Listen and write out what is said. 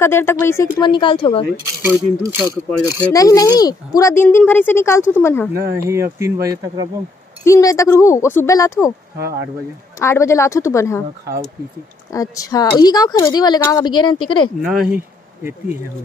देर तक वैसे कि तुमन निकालथो गा? कोई दिन 200 के पड़ जाथे। नहीं, नहीं, पूरा दिन, दिन भर ऐसे निकालथो तुमन हा? नहीं, अब 3 बजे तक रहबो। 3 बजे तक रहू, और सुबह लाथो? हाँ, 8 बजे। 8 बजे लाथो तुमन हा? हाँ, खाओ पी के। अच्छा, यही गाँव खरोदी वाले गाँव अभी गे रहेन तिकरे? नहीं, एती है।